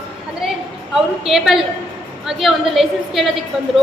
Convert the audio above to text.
ಅಂದರೆ ಅವರು ಕೇಬಲ್ ಹಾಗೆ ಒಂದು ಲೈಸೆನ್ಸ್ ಕೇಳೋದಕ್ಕೆ ಬಂದರು.